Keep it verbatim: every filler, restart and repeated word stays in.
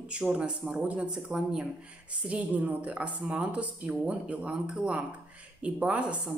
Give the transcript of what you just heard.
Черная смородина, цикламен. Средние ноты османтус, пион, иланг-иланг. И база.